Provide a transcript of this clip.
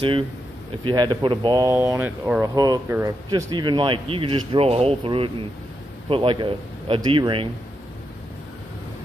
If you had to put a ball on it or a hook or just even like you could just drill a hole through it and put like a D-ring.